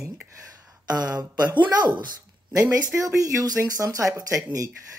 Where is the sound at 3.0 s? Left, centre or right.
Right.